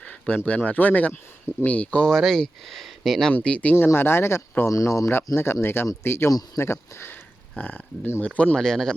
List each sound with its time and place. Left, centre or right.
0.0 s a sound: centre
0.3 s speech: centre
3.3 s speech: centre
3.8 s speech: left
4.7 s speech: left
5.0 s speech: left
7.6 s speech: left
8.5 s speech: centre